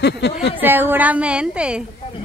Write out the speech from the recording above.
Seguramente.